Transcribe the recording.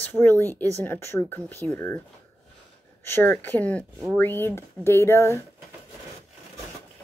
This really isn't a true computer. Sure, it can read data.